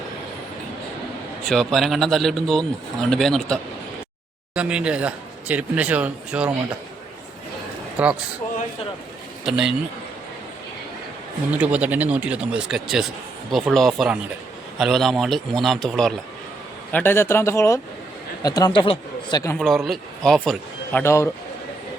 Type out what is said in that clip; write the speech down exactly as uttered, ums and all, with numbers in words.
ഷോപ്പാരം കണ്ടാൽ തല്ലിട്ടും തോന്നുന്നു, അതുകൊണ്ട് വേഗം നിർത്താം. കമ്പനീന്റെ ഇതാ ചെരുപ്പിന്റെ ഷോ ഷോറൂം കേട്ടോ, ക്രോക്സ്. തൊണ്ണൂറിന് മുന്നൂറ്റി മുപ്പത്തെട്ടിന് നൂറ്റി ഇരുപത്തൊമ്പത് സ്കെച്ചേഴ്സ്. ഇപ്പോൾ ഫുൾ ഓഫറാണ് ഇവിടെ. അൽവഹ്ദ മാള് മൂന്നാമത്തെ ഫ്ലോറിലാണ്. ഏട്ടാ, ഇത് എത്രാമത്തെ ഫ്ലോർ? എത്രാമത്തെ ഫ്ലോർ? സെക്കൻഡ് ഫ്ലോറിൽ ഓഫർ. അഡോർ.